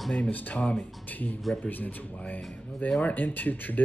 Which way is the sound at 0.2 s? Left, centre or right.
Left.